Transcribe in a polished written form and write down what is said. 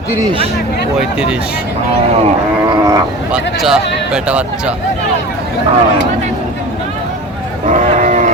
30। 35। বাচ্চা, বেটা বাচ্চা।